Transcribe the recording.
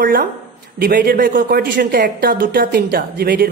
করলাম, divided by কয়টি সংখ্যা? একটা, দুটা, তিনটা, ডিভাইডেড।